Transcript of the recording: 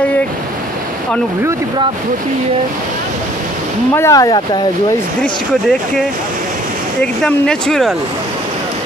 एक अनुभूति प्राप्त होती है, मज़ा आ जाता है जो है इस दृश्य को देख के, एकदम नेचुरल।